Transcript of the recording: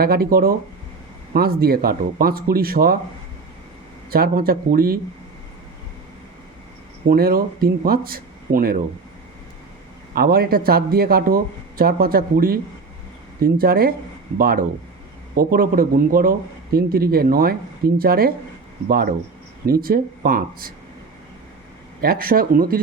কাটাকাটি করো, 5 দিয়ে কাটো, 5 20 100, 4 5 20, 15, 3 5 15। আবার এটা 4 দিয়ে কাটো, 4 5 20, 3 4 12। ওপরে ওপরে গুণ করো, 3 তিরিকে 9, 3 4 12, নিচে 5। 129।